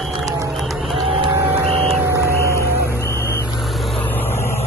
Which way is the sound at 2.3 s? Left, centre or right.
Left.